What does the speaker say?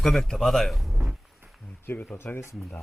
금액 더 받아요. 집에 도착했습니다.